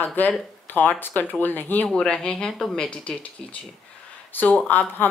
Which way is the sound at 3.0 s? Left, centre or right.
Left.